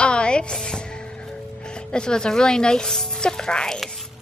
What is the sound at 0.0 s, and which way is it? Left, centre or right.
Music, left.